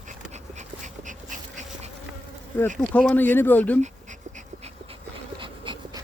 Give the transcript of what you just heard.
Evet, bu kovanı yeni böldüm.